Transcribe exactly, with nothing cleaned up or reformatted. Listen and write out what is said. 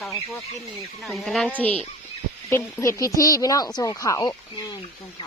ต่อให้พวกกินนี่พี่น้อง เพิ่นกำลังสิ เป็นเหตุพิธีพี่น้องส่งเขา แม่นส่งเขา